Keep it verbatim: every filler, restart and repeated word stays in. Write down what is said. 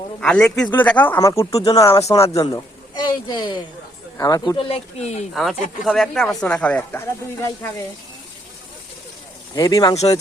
আর leg piece গুলো দেখাও আমার কুট্টুর জন্য আর আমার সোনার জন্য। এই যে আমার কুট দুটো লেগ পিস। আমার কুট্টু খাবে একটা, আমার সোনা খাবে একটা। এরা দুই ভাই খাবে। হেভি মাংস হয়েছে।